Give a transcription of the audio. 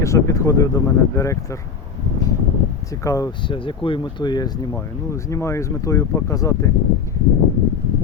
Що підходив до мене директор, цікавився, з якою метою я знімаю. Ну, знімаю з метою показати.